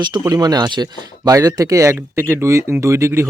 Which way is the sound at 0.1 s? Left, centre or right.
Right.